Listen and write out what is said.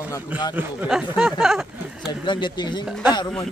Ngaku-ngaku. Saya bilang dia tinggal sini, enggak, rumah.